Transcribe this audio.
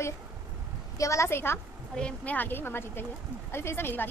ये वाला सही था और ये मैं हार गई, मम्मा जीत गई है। अभी फिर से मेरी बारी।